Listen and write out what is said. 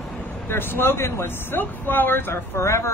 Their slogan was "Silk flowers are forever